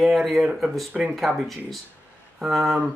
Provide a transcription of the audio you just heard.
Area of the spring cabbages.